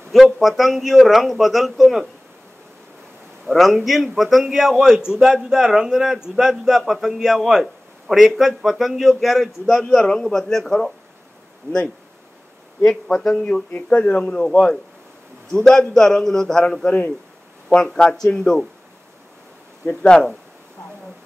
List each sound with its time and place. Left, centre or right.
0.1 s a man's voice: centre
3.4 s a man's voice: centre
11.7 s speech: right
13.8 s a man's voice: centre
19.9 s speech: centre